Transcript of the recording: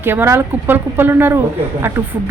కెమెరాలు కుప్పలు కుప్పలు ఉన్నారు. అటు ఫుడ్.